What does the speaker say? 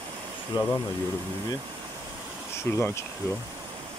Şuradan da göründüğü gibi şuradan çıkıyor.